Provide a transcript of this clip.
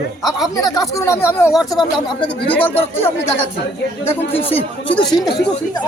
আপনি একটা কাজ করুন, আমি হোয়াটসঅ্যাপে আপনাকে ভিডিও কল করছি, আপনি দেখাচ্ছি। দেখুন শুধু সিনটা, শুধু সিনটা।